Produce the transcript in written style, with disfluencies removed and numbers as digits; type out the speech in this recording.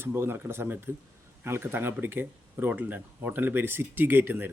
സംഭവം നടക്കേണ്ട സമയത്ത് ഞങ്ങൾക്ക് തങ്ങൾപ്പടിക്ക് ഒരു ഹോട്ടലുണ്ടായിരുന്നു. ഹോട്ടലിന്റെ പേര് സിറ്റി ഗേറ്റ് എന്നായിരുന്നു.